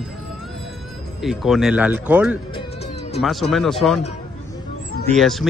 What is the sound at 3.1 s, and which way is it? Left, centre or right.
Speech, centre.